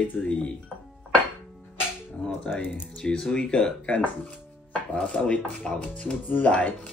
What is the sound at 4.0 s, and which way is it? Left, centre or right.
Chopping, left.